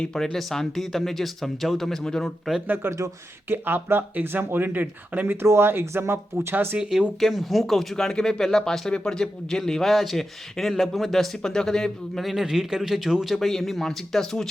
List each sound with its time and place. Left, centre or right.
0.0 s speech: centre
2.6 s speech: right
7.2 s speech: centre